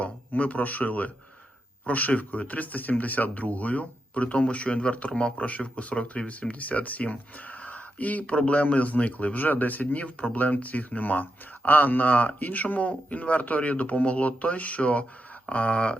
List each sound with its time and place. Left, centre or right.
0.0 s speech: left